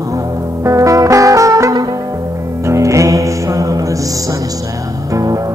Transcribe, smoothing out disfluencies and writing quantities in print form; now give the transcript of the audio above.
Ain't from the sunny south.